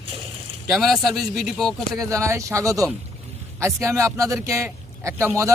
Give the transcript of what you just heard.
Camera service BD পক্ষ থেকে জানাই স্বাগতম। আজকে আমি আপনাদেরকে একটা মজার